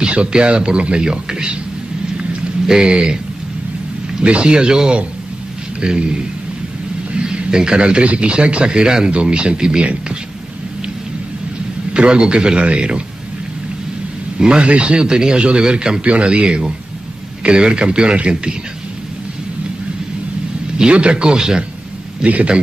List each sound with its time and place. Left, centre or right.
0.0 s speech: right
2.6 s speech: centre
4.2 s a man's voice: right
7.2 s a man's voice: right
11.9 s speech: right
14.4 s speech: right
20.9 s speech: right
22.2 s a man's voice: right